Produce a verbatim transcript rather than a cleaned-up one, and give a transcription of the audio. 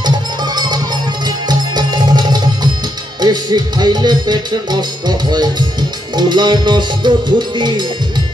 বেশি খাইলে পেট নষ্ট হয়, ধুলায় নষ্ট ধুতি।